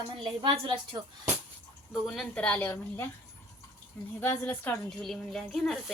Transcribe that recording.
म्हणलं हे बाजूलाच ठेव, बघू नंतर आल्यावर म्हणल्या. हे बाजूलाच काढून ठेवली, म्हणल्या घेणारच आहे.